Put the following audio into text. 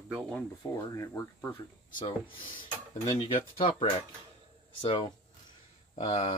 Built one before and it worked perfect. So, and then you got the top rack. So,